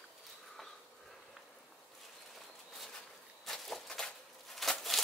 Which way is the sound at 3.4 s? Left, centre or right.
Centre.